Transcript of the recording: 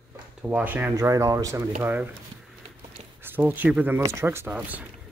To wash and dry, $1.75. Still cheaper than most truck stops.